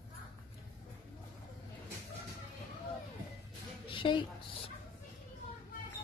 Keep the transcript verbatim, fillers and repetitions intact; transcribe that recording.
Sheets.